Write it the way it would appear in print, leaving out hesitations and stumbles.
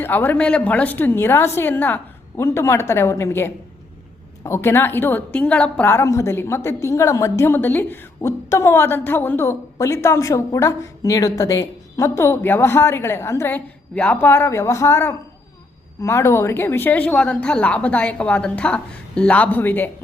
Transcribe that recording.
ಅವರ ಮೇಲೆ ಬಹಳಷ್ಟು ನಿರಾಸೆಯನ್ನು ಉಂಟು ಮಾಡ್ತಾರೆ ಅವರು ನಿಮಗೆ, ಓಕೆನಾ? ಇದು ತಿಂಗಳ ಪ್ರಾರಂಭದಲ್ಲಿ ಮತ್ತು ತಿಂಗಳ ಮಧ್ಯಮದಲ್ಲಿ ಉತ್ತಮವಾದಂತಹ ಒಂದು ಫಲಿತಾಂಶವು ಕೂಡ ನೀಡುತ್ತದೆ. ಮತ್ತು ವ್ಯವಹಾರಿಗಳೇ, ಅಂದರೆ ವ್ಯಾಪಾರ ವ್ಯವಹಾರ ಮಾಡುವವರಿಗೆ ವಿಶೇಷವಾದಂಥ ಲಾಭದಾಯಕವಾದಂಥ ಲಾಭವಿದೆ.